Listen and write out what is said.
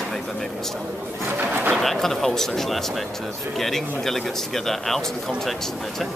Paper, maybe a standard. But that kind of whole social aspect of getting delegates together out of the context of their technical